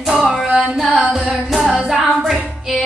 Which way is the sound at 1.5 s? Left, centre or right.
Centre.